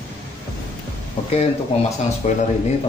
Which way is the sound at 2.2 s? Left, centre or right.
Left.